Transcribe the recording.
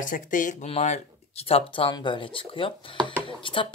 Gerçek değil. Bunlar kitaptan böyle çıkıyor. Kitap.